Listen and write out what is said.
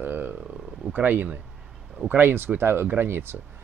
Украины, украинскую границу.